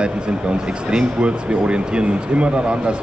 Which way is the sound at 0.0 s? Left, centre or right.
Right.